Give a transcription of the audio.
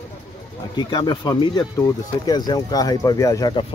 Aqui cabe a família toda. Se você quiser um carro aí para viajar com a